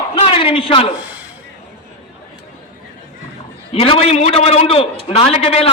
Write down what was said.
4 నిమిషాలు. 23వ రౌండ్ 4000.